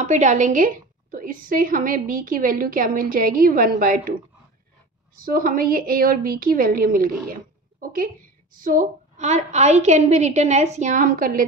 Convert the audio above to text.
पे डालेंगे तो इससे हमें b की वैल्यू क्या मिल जाएगी, 1/2। सो हमें ये a और b की वैल्यू मिल गई है। Okay, so our I can be written as, यहाँ हम कर लेते।